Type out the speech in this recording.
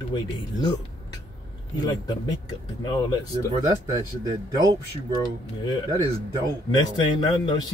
The way they looked. He liked the makeup and all that stuff. Yeah, bro, that's that shit that dopes you, bro. Yeah. That is dope. Next thing I know, she